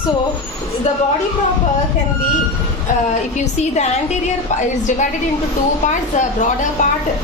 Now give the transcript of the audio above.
So the body proper can be, if you see the anterior is divided into two parts, the broader part.